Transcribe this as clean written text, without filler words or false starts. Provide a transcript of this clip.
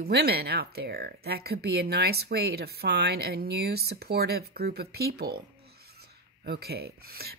Women out there, that could be a nice way to find a new supportive group of people. Okay.